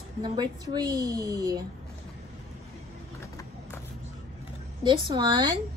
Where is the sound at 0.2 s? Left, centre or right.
Centre.